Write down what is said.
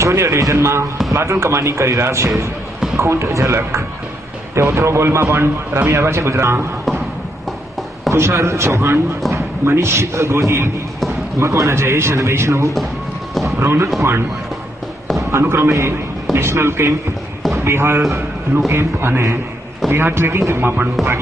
Junior ડિવિઝનમાં platoon commanding કરી રહ્યા છે ખૂંટ ઝલક. તેઓ થ્રો બોલમાં પણ રમી આવ્યા છે ગુજરાત. તુષાર ચૌહાણ, મનીષ ગોહિલ, મકવાણા જયેશ અને વૈષ્ણવ રોનક પણ અનુક્રમે નેશનલ કેમ્પ, બિહારનું કેમ્પ અને બિહાર ટ્રેકિંગ કેમ્પમાં પણ ભાગ.